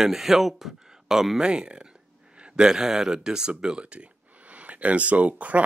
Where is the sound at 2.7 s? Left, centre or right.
Centre.